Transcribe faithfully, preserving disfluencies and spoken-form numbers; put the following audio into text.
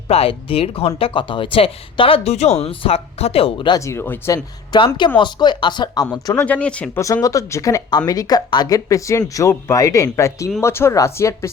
প্রায় দেড় ঘন্টা কথা হয়েছে। তারা দুজন সাক্ষাতেও রাজি হয়েছেন। ট্রাম্পকে মস্কোয় আসার আমন্ত্রণও জানিয়েছেন। প্রসঙ্গত, যেখানে আমেরিকার আগের প্রেসিডেন্ট জো বাইডেন প্রায় তিন বছর রাশিয়ার।